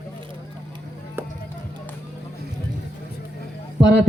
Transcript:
परत.